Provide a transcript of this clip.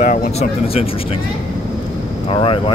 Out when something is interesting. All right, like.